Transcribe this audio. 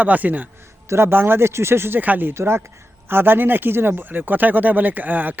বাসি না, তোরা বাংলাদেশ চুষে চুষে খালি। তোরা আদানি না কি যেন কথায় কথায় বলে।